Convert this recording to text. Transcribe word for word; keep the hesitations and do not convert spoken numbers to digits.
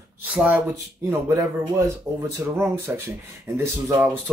Slide with, you know, whatever it was over to the wrong section. And this was what I was told.